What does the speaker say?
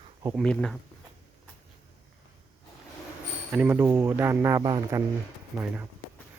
6 มิลนะครับ อันนี้มาดูด้านหน้าบ้านกันหน่อยนะครับ